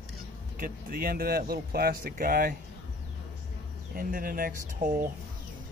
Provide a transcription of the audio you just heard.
Get to the end of that little plastic guy into the next hole.